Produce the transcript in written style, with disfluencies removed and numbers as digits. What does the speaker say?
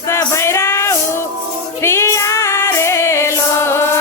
ભૈરા ઉઠિયા રે લો.